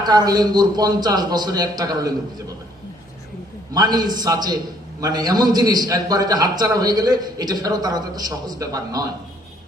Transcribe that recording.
টাকার লেঙ্গুর 50 বছরে 1 টাকার লেঙ্গুর খুঁজে পাবেন। মানি সাচে মানে এমন জিনিস, একবার এটা হাতছাড়া হয়ে গেলে এটা ফেরত আনা এত সহজ ব্যাপার নয়।